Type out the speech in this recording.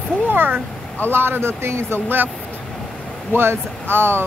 Before, a lot of the things the left was